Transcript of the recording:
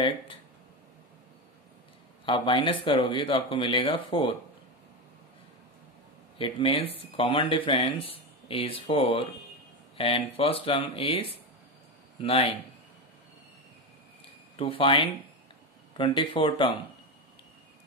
आप माइनस करोगे तो आपको मिलेगा 4। It means common difference is 4 and first term is 9. To find 24 term.